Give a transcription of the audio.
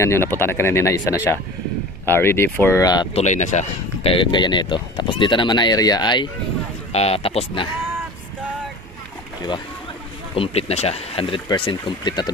Yan yung napunta na kanina, isa na siya. Ready for tulay na siya. Kaya gaya na ito. Tapos dito naman na area ay tapos na. Di ba? Complete na siya. 100% complete na to.